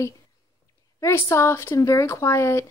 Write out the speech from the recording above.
Very soft and very quiet.